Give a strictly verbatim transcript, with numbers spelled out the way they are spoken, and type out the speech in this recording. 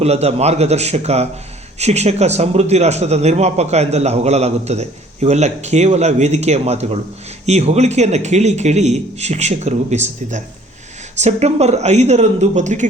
ಕುಲದ ಮಾರ್ಗದರ್ಶಕ, ಶಿಕ್ಷಕ ಸಮೃದ್ಧಿ ರಾಷ್ಟ್ರದ ನಿರ್ಮಾಪಕ ಎಂದೆಲ್ಲ ಹೊಗಳಲಾಗುತ್ತದೆ. ಇವೆಲ್ಲ ಕೇವಲ ವೇದಿಕೆಯ ಮಾತುಗಳು. ಈ ಹೊಗಳಿಕೆಯನ್ನು ಕೇಳಿ ಕೇಳಿ ಶಿಕ್ಷಕರು ಬೇಸತ್ತಿದ್ದಾರೆ. ಸೆಪ್ಟೆಂಬರ್ ಐದರಂದು ಪತ್ರಿಕೆ.